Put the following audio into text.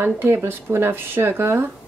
1 tablespoon of sugar.